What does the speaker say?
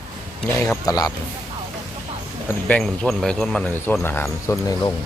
ใหญ่ครับตลาด มันแบ่งเป็นส่วนไปส่วนมันในส่วนอาหารส่วนในโรง